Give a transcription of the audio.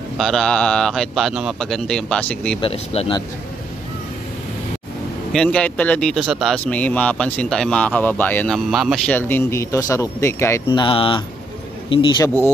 Para kahit paano mapaganda yung Pasig River Esplanade. Yan, kahit pala dito sa taas may mapansin tayo mga kababayan na mamasyal din dito sa roof deck kahit na hindi siya buo.